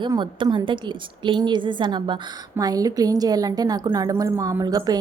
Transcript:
మొత్తం అంతా క్లీన్ చేసేసాను అబ్బా. మా ఇల్లు క్లీన్ చేయాలంటే నాకు నడుములు మామూలుగా పెయిన్.